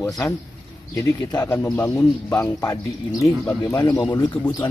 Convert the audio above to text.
Bosan. Jadi kita akan membangun bank padi ini bagaimana memenuhi kebutuhan.